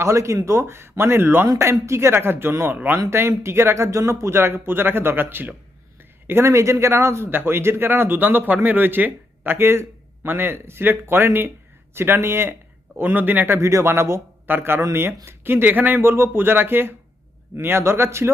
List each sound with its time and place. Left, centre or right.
0.0 s a man's voice: right
1.5 s a man's voice: right
13.6 s a man's voice: right